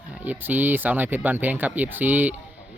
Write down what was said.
FC สาวน้อยเพชรบ้านแพงครับ FC